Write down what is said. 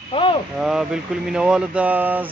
بالکل مینوالو دا.